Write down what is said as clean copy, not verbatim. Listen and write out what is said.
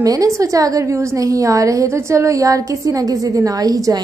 मैंने सोचा अगर व्यूज़ नहीं आ रहे तो चलो यार किसी न किसी दिन आ ही जाए।